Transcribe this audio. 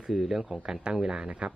คือเรื่องของการตั้งเวลานะครับ